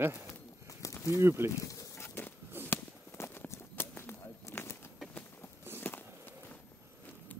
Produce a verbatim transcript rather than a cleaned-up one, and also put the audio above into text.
Ne? Wie üblich.